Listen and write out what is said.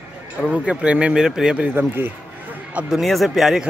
प्रभु के प्रेम में मेरे प्रिय प्रीतम की अब दुनिया से प्यारी।